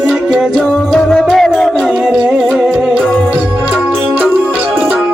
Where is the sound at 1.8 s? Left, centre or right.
Centre.